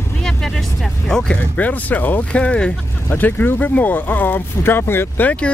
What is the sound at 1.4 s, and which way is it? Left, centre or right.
Speech, left.